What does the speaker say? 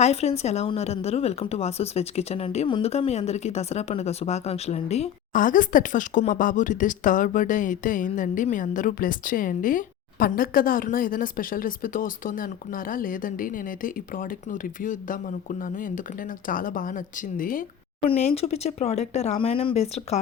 Hi friends, ఎలా ఉన్నారు అందరూ? Welcome to Vasu's veg kitchen అండి. ముందుగా మీ అందరికీ దసరా పండుగ శుభాకాంక్షలు అండి. ఆగస్ట్ 31కు మా బాబు రితేష్ థర్డ్ బర్త్డే అయితే అయిందండి. మీ అందరూ బ్లెస్ చేయండి. పండగ కదా అరుణ ఏదైనా స్పెషల్ రెసిపీతో వస్తుంది అనుకున్నారా? లేదండి, నేనైతే ఈ ప్రోడక్ట్ను రివ్యూ ఇద్దాం అనుకున్నాను, ఎందుకంటే నాకు చాలా బాగా నచ్చింది. ఇప్పుడు నేను చూపించే ప్రోడక్ట్ రామాయణం బేస్డ్.